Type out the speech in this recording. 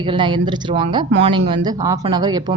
எந்திரிச்சிருவாங்க. Morning வந்து half an hour எப்போ.